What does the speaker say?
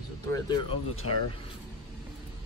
The thread there of the tire.